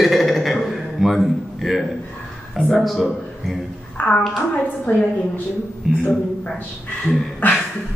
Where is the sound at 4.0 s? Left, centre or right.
Left.